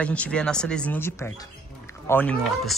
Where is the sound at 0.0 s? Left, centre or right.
Centre.